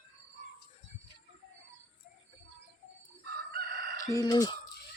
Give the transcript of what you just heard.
கீழே.